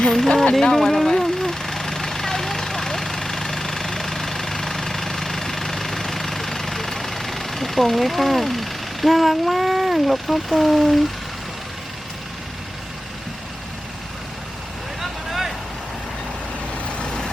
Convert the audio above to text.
ทำท่าดิดูดูดูทำท่า โป่งเลยค่ะ น่ารักมากหลบเข้าโป่ง